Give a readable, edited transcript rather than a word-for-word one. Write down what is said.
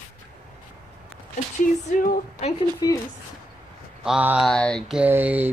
A cheese doodle? I'm confused. I gave.